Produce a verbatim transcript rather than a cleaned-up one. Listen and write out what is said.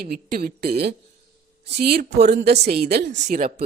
விட்டுவிட்டு சீர்பொருந்த செய்தல் சிறப்பு.